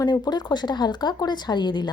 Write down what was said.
মানে উপরের খোসাটা হালকা করে ছাড়িয়ে দিলাম।